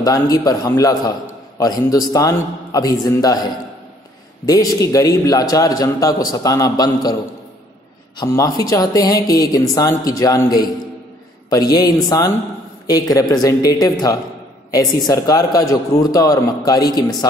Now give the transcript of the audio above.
मर्दानगी पर हमला था और हिंदुस्तान अभी जिंदा है। देश की गरीब लाचार जनता को सताना बंद करो। हम माफ़ी चाहते हैं कि एक इंसान की जान गई, पर यह इंसान एक रिप्रेजेंटेटिव था ऐसी सरकार का जो क्रूरता और मक्कारी की मिसाल।